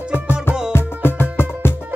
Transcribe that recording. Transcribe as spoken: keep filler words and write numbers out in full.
করব।